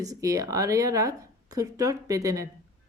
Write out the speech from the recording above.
Çizgiyi arayarak 44 bedenin.